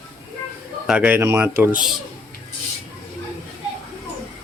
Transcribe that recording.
Lagay ng mga tools.